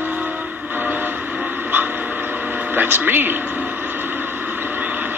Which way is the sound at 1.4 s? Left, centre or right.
Right.